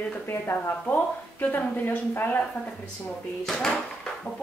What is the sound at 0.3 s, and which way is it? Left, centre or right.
Speech, left.